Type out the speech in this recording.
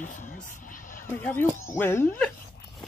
May have you well.